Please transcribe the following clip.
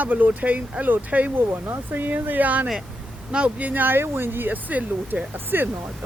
ဘယ်လိုထိန်းအဲ့လိုထိန်းဖို့ပေါ့နော်စရင်စရာနဲ့နောက်ပညာရေးဝန်ကြီးအစ်စ်လိုတဲ့အစ်စ်နော်။